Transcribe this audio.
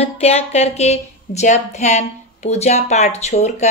त्याग करके जप ध्यान पूजा पाठ छोड़कर।